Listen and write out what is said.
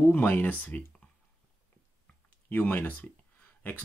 Minus v, u minus v, x.